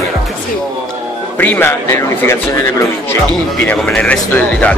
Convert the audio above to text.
Prima dell'unificazione delle province, in Irpinia, come nel resto dell'Italia,